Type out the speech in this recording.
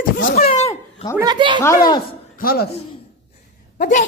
فيش ولا بدي احكي. خلص خلص. بدي.